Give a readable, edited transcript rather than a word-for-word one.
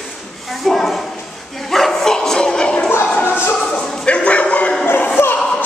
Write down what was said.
Where the fuck's your mom? And where were you? Fuck!